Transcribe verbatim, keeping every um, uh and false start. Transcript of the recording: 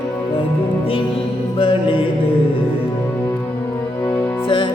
பகுத்தின் வலிது.